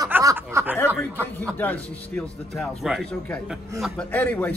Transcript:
Okay. Every gig he does, he steals the towels, which is okay. But anyway,